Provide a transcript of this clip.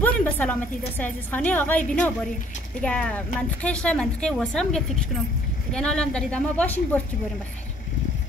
بریم به سلامتی دوستای عزیز، خانه آقای بینا بریم دیگه. منطقه‌ش را منطقه واسه میگه فکر کنم دیگه. اینالم در ادامه باشین، برد که بریم بخیر.